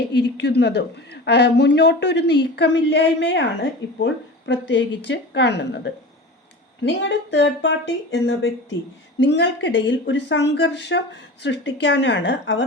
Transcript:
ഇരിക്കുന്നതും മുന്നോട്ടൊരു നീക്കമില്ലായ്മയാണ് ഇപ്പോൾ പ്രത്യേകിച്ച് കാണുന്നത്. നിങ്ങളുടെ തേർഡ് പാർട്ടി എന്ന വ്യക്തി നിങ്ങൾക്കിടയിൽ ഒരു സംഘർഷം സൃഷ്ടിക്കാനാണ് അവർ.